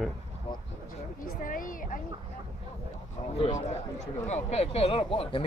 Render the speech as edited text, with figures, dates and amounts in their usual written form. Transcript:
Devi stare lì. Ah, ok, allora buono.